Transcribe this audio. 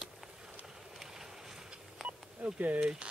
Okay.